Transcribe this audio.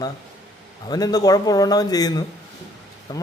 അവനെന്ത് കുഴപ്പമുള്ളവൻ ചെയ്യുന്നു.